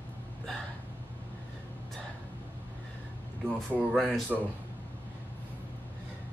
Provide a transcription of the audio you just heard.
You're doing full range, so.